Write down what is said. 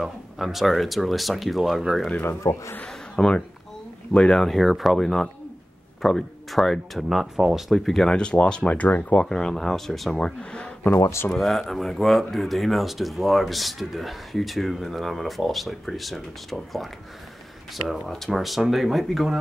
I'm sorry, it's a really sucky vlog, very uneventful. I'm going to lay down here, probably tried to not fall asleep again. I just lost my drink walking around the house here somewhere. I'm going to watch some of that. I'm going to go up, do the emails, do the vlogs, do the YouTube, and then I'm going to fall asleep pretty soon. It's 12 o'clock. So tomorrow's Sunday, might be going out.